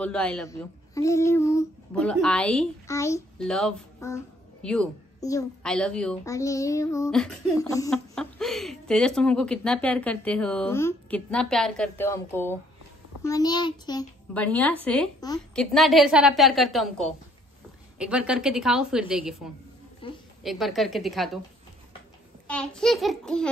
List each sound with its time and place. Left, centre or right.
0.0 s speech: centre
13.2 s a child's voice: centre
15.6 s speech: centre
20.0 s a sound: centre
20.4 s speech: centre
22.5 s speech: centre